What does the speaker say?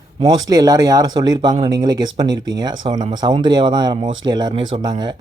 Mostly எல்லோரும் யாரை சொல்லியிருப்பாங்கன்னு நீங்களே கெஸ் பண்ணியிருப்பீங்க. ஸோ நம்ம சௌந்தர்யாவை தான் மோஸ்ட்லி எல்லாருமே சொன்னாங்க.